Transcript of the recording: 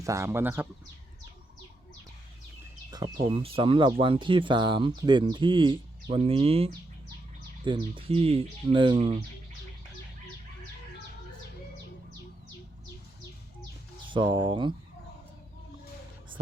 3กันนะครับ ครับผมสำหรับวันที่ 3 เด่นที่วันนี้ เด่นที่ 1 2